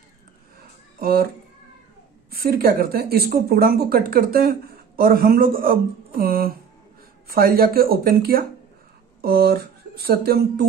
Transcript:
और फिर क्या करते हैं, इसको प्रोग्राम को कट करते हैं और हम लोग अब फाइल जाके ओपन किया और सत्यम 2।